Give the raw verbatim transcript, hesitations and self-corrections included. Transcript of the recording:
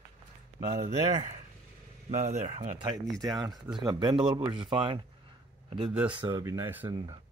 Mount it there, mount it there. I'm gonna tighten these down. This is gonna bend a little bit, which is fine. I did this so it'd be nice and